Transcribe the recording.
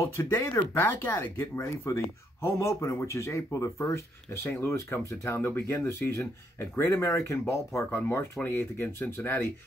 Well, today they're back at it, getting ready for the home opener, which is April the 1st, as St. Louis comes to town. They'll begin the season at Great American Ballpark on March 28th against Cincinnati.